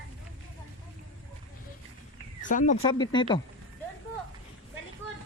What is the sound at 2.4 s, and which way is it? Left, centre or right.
Speech, left.